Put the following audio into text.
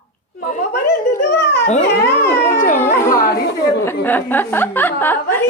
মামা বাড়ি দুধ ভাত। ভারী। মামা বাড়ি।